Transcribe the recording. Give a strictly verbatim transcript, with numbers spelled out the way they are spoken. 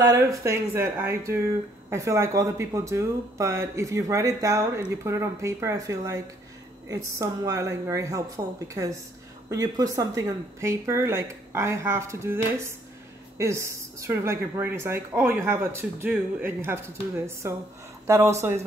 A lot of things that I do, I feel like other people do, but if you write it down and you put it on paper, I feel like it's somewhat like very helpful, because when you put something on paper, like I have to do this, is sort of like your brain is like, oh, you have a to do and you have to do this. So that also is